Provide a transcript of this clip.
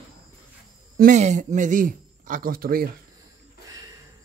Me di a construir.